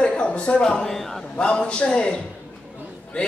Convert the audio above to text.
Reka umusore bamuhishe hehe?